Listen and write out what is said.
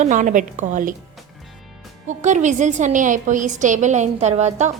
నానబెట్టుకోవాలి. Cooker whistles అన్నీ అయిపోయి స్టేబుల్ అయిన తర్వాత.